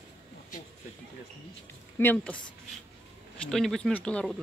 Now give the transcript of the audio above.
Ментос. Что-нибудь международное.